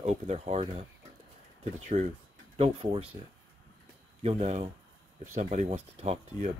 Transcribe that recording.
Open their heart up to the truth. Don't force it. You'll know if somebody wants to talk to you.